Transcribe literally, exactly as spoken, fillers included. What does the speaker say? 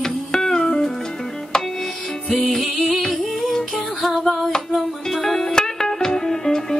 Thinking about you blow my mind.